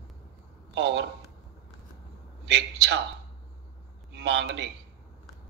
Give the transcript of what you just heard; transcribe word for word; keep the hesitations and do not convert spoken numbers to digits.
और भिक्षा मांगने।